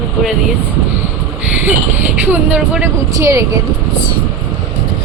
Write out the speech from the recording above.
করে দিয়েছে, সুন্দর করে গুছিয়ে রেখে দিচ্ছি।